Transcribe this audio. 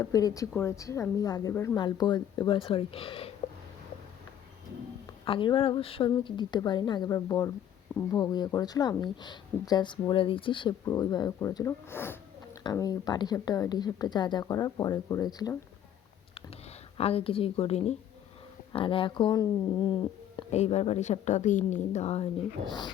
পেরেছি করেছি। আমি আগেরবার মালপোয়া, এবার সরি, আগেরবার অবশ্য আমি দিতে পারিনি, আগেরবার বর ভোগ ইয়ে করেছিলো, আমি জাস্ট বলে দিয়েছি, সে পুরো ওইভাবে করেছিলো। আমি পাটিসাপটা যা যা করার পরে করেছিলাম, আগে কিছুই করিনি। আর এখন এইবার পাটিসাপটা দিইনি, দেওয়া হয়নি।